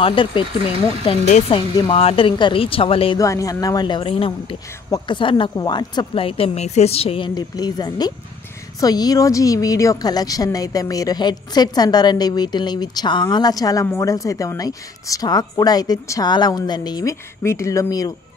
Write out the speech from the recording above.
Order పెట్టి మేము 10 days అయింది, మా ఆర్డర్ ఇంకా రీచ్ అవ్వలేదు అని అన్న వాళ్ళు ఎవరైనా ఉంటే ఒక్కసారి నాకు వాట్సాప్లో అయితే మెసేజ్ చేయండి ప్లీజ్ అండి. సో ఈరోజు ఈ వీడియో కలెక్షన్ అయితే మీరు హెడ్సెట్స్ అంటారండి వీటిని. ఇవి చాలా చాలా మోడల్స్ అయితే ఉన్నాయి, స్టాక్ కూడా అయితే చాలా ఉందండి. ఇవి వీటిల్లో మీరు